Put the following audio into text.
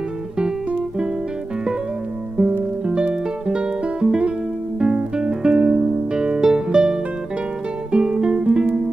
(no speech)